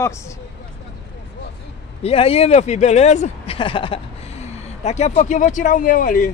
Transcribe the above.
E aí, meu filho, beleza? Daqui a pouquinho eu vou tirar o meu ali.